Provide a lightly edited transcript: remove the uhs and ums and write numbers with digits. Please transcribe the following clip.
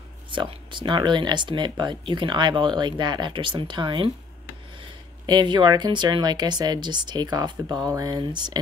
So it's not really an estimate, but you can eyeball it like that after some time. And if you are concerned, like I said, just take off the ball ends.